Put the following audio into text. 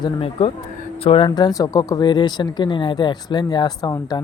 మీకు. చూడండి ఫ్రెండ్స్, ఒక్కొక్క వేరియేషన్కి నేనైతే ఎక్స్ప్లెయిన్ చేస్తూ ఉంటాను.